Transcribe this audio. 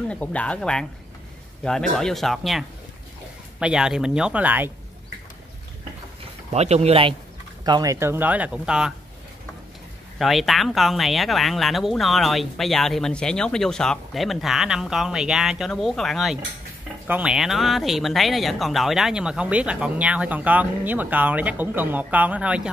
Nó cũng đỡ các bạn. Rồi mới bỏ vô sọt nha. Bây giờ thì mình nhốt nó lại, bỏ chung vô đây. Con này tương đối là cũng to. Rồi 8 con này á các bạn là nó bú no rồi. Bây giờ thì mình sẽ nhốt nó vô sọt để mình thả 5 con này ra cho nó bú các bạn ơi. Con mẹ nó thì mình thấy nó vẫn còn đội đó, nhưng mà không biết là còn nhau hay còn con. Nếu mà còn thì chắc cũng còn một con đó thôi chứ.